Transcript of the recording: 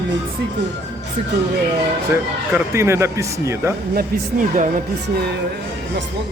Цикл Це картини на пісні, да? На пісні, да, на пісні, на